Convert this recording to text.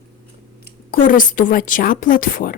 користувача платформи.